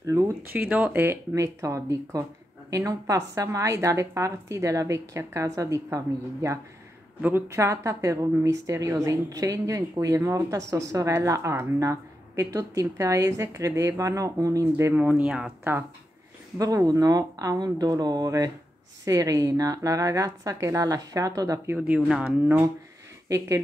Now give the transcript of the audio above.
Lucido e metodico, e non passa mai dalle parti della vecchia casa di famiglia, bruciata per un misterioso incendio in cui è morta sua sorella Anna, che tutti in paese credevano un'indemoniata. Bruno ha un dolore. Serena, la ragazza che l'ha lasciato da più di un anno e che